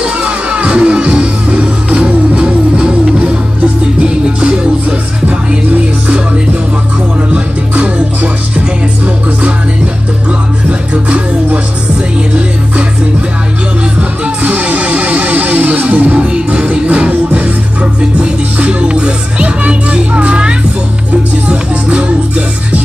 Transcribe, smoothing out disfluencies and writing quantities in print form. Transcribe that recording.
This the game that chose us. Pioneers started on my corner like the cold crush. Hand smokers lining up the block like a gold rush. The saying live fast and die young is what they told us. The way that they mold us, perfect way they showed us how to get money. Fuck bitches off this nose dust.